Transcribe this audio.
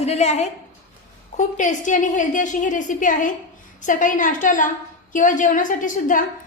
आहेत. खूप टेस्टी आणि हेल्दी अशी ही रेसिपी आहे. सकाळी नाश्त्याला किंवा जेवणासाठी सुद्धा.